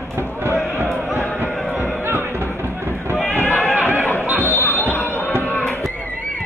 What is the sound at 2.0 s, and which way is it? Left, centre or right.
Run, right.